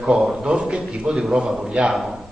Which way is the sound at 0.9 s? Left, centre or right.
Right.